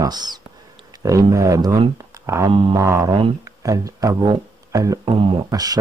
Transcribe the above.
النص. عماد، عمار، الأب، الأم.